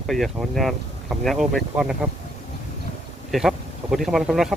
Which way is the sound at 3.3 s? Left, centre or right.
Centre.